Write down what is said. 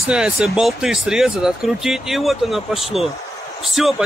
Стесняется болты срезать, открутить, и вот оно пошло. Все.